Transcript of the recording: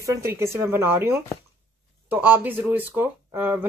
Different तरीके से मैं बना रही हूँ, तो आप भी ज़रूर इसको।